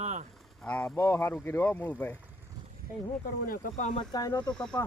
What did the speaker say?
હા, બહુ સારું કર્યું હો મૂળભાઈ. કઈ શું કરવું ને, કપાસમાં કાંઈ નહોતું, કપા.